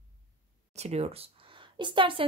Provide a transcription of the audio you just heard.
Bitiriyoruz. İsterseniz